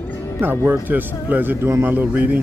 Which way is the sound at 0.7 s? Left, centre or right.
Right.